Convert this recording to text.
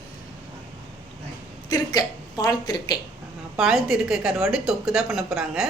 திருக்கை, பால் திருக்கை. பால் திருக்கை கருவாடு தொக்கு தான் பண்ண போகிறாங்க.